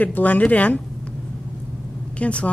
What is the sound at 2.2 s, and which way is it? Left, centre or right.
Speech, centre.